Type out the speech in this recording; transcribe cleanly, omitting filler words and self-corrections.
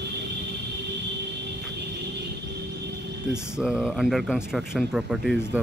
This under construction property is the